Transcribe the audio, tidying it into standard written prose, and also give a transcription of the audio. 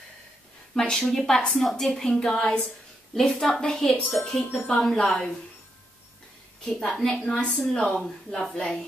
Make sure your back's not dipping, guys. Lift up the hips, but keep the bum low. Keep that neck nice and long. Lovely.